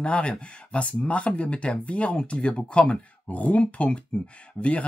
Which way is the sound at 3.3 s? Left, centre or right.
Left.